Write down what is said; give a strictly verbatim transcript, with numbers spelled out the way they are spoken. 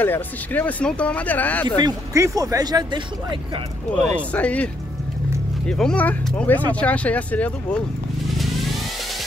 Galera, se inscreva, senão toma madeirada. Que quem, quem for velho já deixa o like, cara. Pô, é isso aí. E vamos lá, vamos ver se a gente acha aí a cereja do bolo.